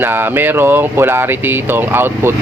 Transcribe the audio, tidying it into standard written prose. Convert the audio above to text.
Na merong polarity itong output.